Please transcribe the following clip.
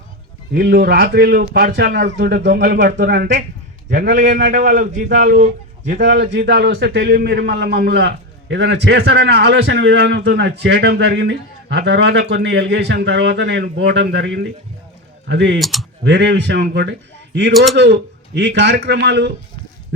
వీళ్ళు రాత్రిళ్ళు పాఠశాల నడుపుతుంటే దొంగలు పడుతున్నారంటే జనరల్గా ఏంటంటే వాళ్ళకు జీతాలు వస్తే తెలివి మీరు మళ్ళీ మమ్మల్ని ఏదైనా చేస్తారనే ఆలోచన విధానంతో నాకు చేయడం జరిగింది. ఆ తర్వాత కొన్ని ఎలిగేషన్ తర్వాత నేను పోవడం జరిగింది. అది వేరే విషయం అనుకోండి. ఈరోజు ఈ కార్యక్రమాలు.